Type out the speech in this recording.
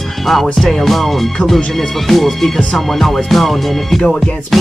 I always stay alone. Collusion is for fools because someone always moan. And if you go against me,